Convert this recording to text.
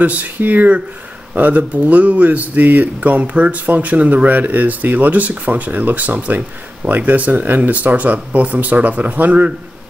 Here, the blue is the Gompertz function and the red is the logistic function. It looks something like this, and it starts off, both of them start off at 100.